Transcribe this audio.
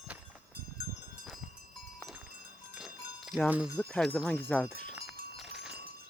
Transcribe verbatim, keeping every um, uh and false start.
Yalnızlık her zaman güzeldir.